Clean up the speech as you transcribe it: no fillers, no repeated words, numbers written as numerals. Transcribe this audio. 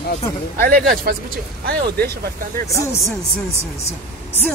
Aí, elegante, faz o beat. Aí eu deixo, vai ficar underground.